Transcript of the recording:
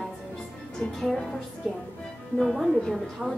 To care for skin. No wonder dermatologists.